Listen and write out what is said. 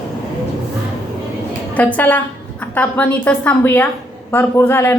तर चला, आता आपण इथंच थांबूया, भरपूर झाल्या.